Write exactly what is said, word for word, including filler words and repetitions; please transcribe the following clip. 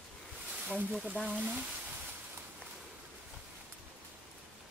បងយកកដាលមក។